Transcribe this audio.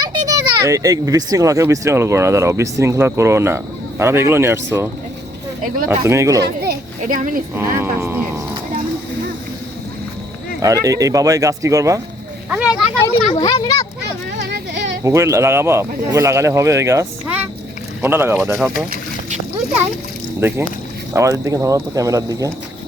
এই এই বিশৃঙ্খলা, কেউ বিশৃঙ্খলা করো না, দাঁড়াও, বিশৃঙ্খলা করো না। আর আপনি এগুলো নিয়ে আসছো? আর তুমি এগুলো? এটা আমি নিচ্ছি না, 5 মিনিট। আর এই বাবা, এই গাছ কি করবা? আমি পুকুরে লাগাবা? পুকুরে লাগালে হবে ওই গাছ? হ্যাঁ। কোনটা লাগাবা দেখাও তো। দেখি, আমাদের দিকে ধরো তো, ক্যামেরার দিকে।